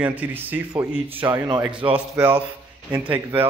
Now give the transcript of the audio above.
And TDC for each, you know, exhaust valve, intake valve.